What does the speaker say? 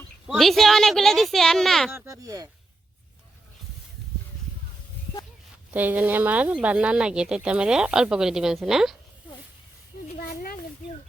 দিছে অনেকগুলো দিছে আর না। তো এই জন্য আমার বান্না না গিয়ে তাই আমার অল্প করে দিবেন না।